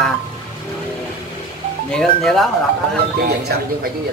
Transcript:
Nhiều nhiều đó mà lọt. Chú Vịnh Xanh chứ không phải chú.